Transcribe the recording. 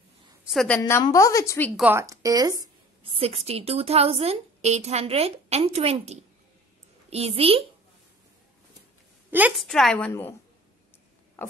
So the number which we got is 62,820. Easy? Let's try one more. A